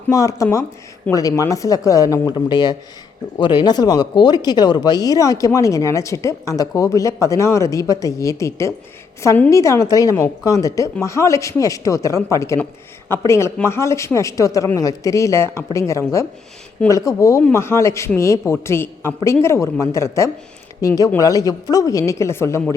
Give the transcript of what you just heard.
ஆத்மார்த்தமாக உங்களுடைய மனசில் நம்மளுடைய ஒரு என்ன சொல்லுவாங்க கோரிக்கைகளை ஒரு வைராக்கியமாக நீங்கள் நினச்சிட்டு அந்த கோவிலில் 16 தீபத்தை ஏற்றிட்டு சன்னிதானத்துலேயும் நம்ம உட்காந்துட்டு மகாலட்சுமி அஷ்டோத்திரம் படிக்கணும். அப்படி எங்களுக்கு மகாலட்சுமி அஷ்டோத்திரம் எங்களுக்கு தெரியல அப்படிங்கிறவங்க உங்களுக்கு ஓம் மகாலட்சுமியே போற்றி அப்படிங்கிற ஒரு மந்திரத்தை நீங்கள் உங்களால் எவ்வளோ எண்ணிக்கையில் சொல்ல முடியும்.